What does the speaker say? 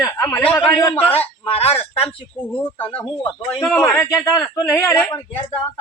આ મને બગાડ્યો હોત તો? મારા રસ્તામાં શીખું હું, તને હું વધો એમ કહું. તો મારા ઘેર તારો રસ્તો નહીં અરે. પણ ઘેર જવાનો.